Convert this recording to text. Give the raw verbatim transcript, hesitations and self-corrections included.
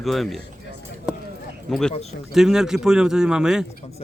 Gołębie. Mogę. Te winerki po ile tutaj mamy?